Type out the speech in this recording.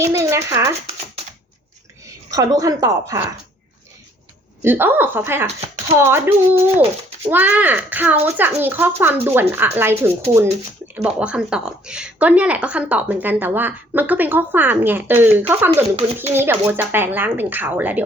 นิดนึงนะคะ ขอดูคำตอบค่ะ โอ้ขออภัยค่ะ ขอดู ว่าเขาจะมีข้อความด่วนอะไรถึงคุณ บอกว่าคำตอบ ก็เนี่ยแหละก็คำตอบเหมือนกันแต่ว่ามันก็เป็นข้อความไง เออ ข้อความด่วนถึงคุณที่นี้เดี๋ยวโบจะแปลงร่างเป็นเขาแล้วเดี๋ยว